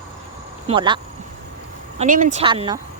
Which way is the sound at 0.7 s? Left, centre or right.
Centre.